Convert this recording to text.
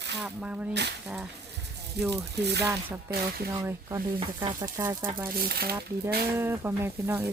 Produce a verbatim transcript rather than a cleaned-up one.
ภาพมาวันนี้ก็ อยู่ที่บ้านสเตลพี่น้องเลยก่อนอื่นจะกราบทักทายสบายดีสวัสดีเด้อพ่อแม่พี่น้อง.